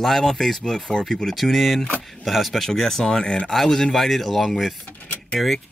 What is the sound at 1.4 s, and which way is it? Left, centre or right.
Speech, centre.